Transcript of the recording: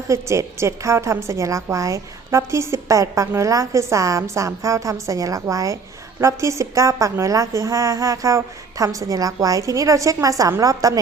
คือ 7 7 เข้าทำสัญลักษณ์ไว้ รอบที่ 18 ปักหน่วยล่างคือ 3 3 เข้าทำสัญลักษณ์ไว้ รอบที่ 19 ปักหน่วยล่างคือ 5 5 เข้าทำสัญลักษณ์ไว้ ทีนี้เราเช็คมา 3 รอบตำแหน่ง